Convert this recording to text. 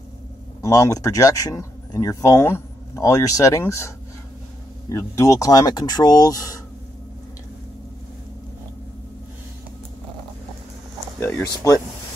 along with projection and your phone, all your settings, your dual climate controls. Got your split